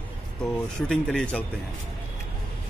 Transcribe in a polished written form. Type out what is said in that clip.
तो शूटिंग के लिए चलते हैं।